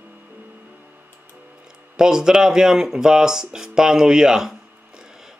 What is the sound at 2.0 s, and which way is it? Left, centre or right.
Speech, centre.